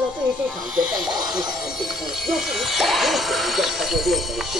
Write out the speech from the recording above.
那对于这场在半岛西海岸北部，又是以水陆水民众超过60%的。